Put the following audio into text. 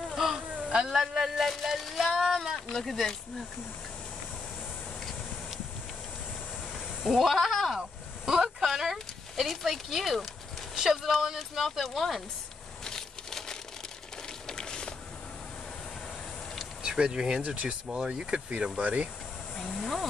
La la la la llama. Look at this. Look, look. Wow. Look, Connor. It eats like you. Shoves it all in its mouth at once. Too bad your hands are too small or you could feed them, buddy. I know.